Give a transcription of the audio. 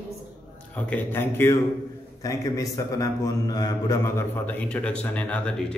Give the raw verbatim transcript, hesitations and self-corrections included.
Okay, thank you. Thank you, Miss Sapana Pun uh, Budamagar, for the introduction and other details.